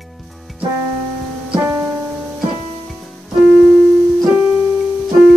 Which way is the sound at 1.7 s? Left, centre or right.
Right.